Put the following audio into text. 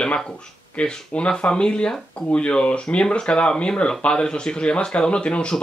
Telemachus, que es una familia cuyos miembros, cada miembro, los padres, los hijos y demás, cada uno tiene un